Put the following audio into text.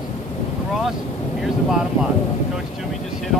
Lacrosse, here's the bottom line. Coach Toomey just hit